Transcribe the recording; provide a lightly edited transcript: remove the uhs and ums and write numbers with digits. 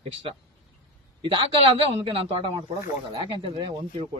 Extra. ಇದು ಹಾಕಲ್ಲ ಅಂದ್ರೆ ಒಂದಕ್ಕೆ ನಾನು ತೋಟ ಮಾಡ್ಕೊಡಕ್ ಹೋಗಲ್ಲ. ಯಾಕೆಂತಂದ್ರೆ ಒಂದ್ ತಿಳ್ಕೊಳ್ಳಿ.